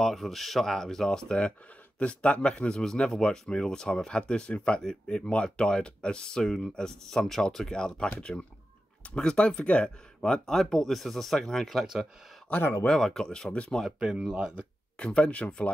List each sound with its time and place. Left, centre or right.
0.0 s speech: centre
10.4 s speech: centre
11.6 s speech: centre
12.9 s speech: centre
13.9 s speech: centre
15.0 s speech: left